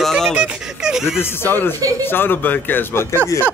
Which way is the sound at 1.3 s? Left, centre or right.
Left.